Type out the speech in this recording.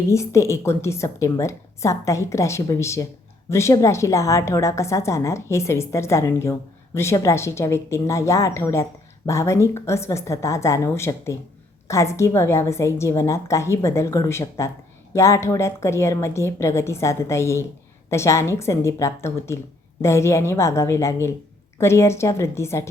23 ते 29 सप्टेंबर साप्ताहिक राशी भविष्य. वृषभ राशीला हा आठवडा कसा जाणार हे सविस्तर जाणून घेऊ. वृषभ राशीच्या व्यक्तींना या आठवड्यात भावनिक अस्वस्थता जाणवू शकते. खाजगी व व्यावसायिक जीवनात काही बदल घडू शकतात. या आठवड्यात करिअरमध्ये प्रगती साधता येईल. तशा अनेक संधी प्राप्त होतील. धैर्याने वागावे लागेल. करिअरच्या वृद्धीसाठी.